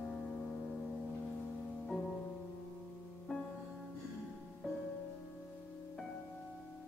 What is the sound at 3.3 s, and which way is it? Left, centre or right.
Music, centre.